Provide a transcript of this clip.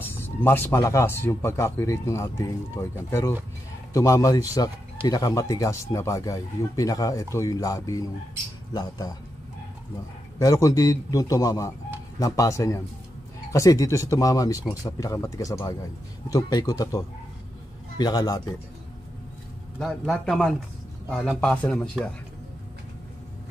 Mas malakas yung pagka-accurate ng ating toy gun. Pero tumama rin sa pinakamatigas na bagay. Yung pinaka, ito yung labi ng lata. No? Pero kung di doon tumama, lampasan yan. Kasi dito sa tumama mismo sa pinakamatigas na bagay. Itong paikot na to, pinakalabi. Lahat naman, lampasan naman siya.